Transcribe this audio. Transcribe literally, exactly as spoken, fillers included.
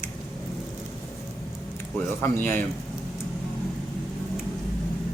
โอ้ยคำยังไง